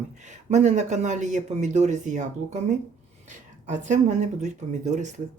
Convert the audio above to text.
У мене на каналі є помідори з яблуками, а це в мене будуть помідори сливками.